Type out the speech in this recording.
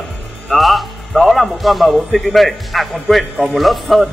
Đó, đó là một con M4 CQB. À còn quên, còn một lớp sơn.